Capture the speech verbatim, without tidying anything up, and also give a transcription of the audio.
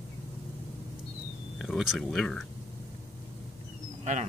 It looks like liver. I don't